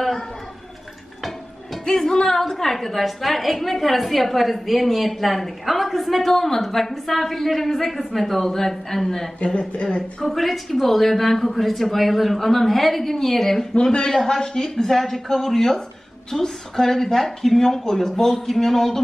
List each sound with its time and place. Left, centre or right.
1.9 s music: left
2.2 s a woman's voice: centre
9.4 s speech: left
10.2 s a woman's voice: centre
14.2 s speech: left
15.0 s a woman's voice: centre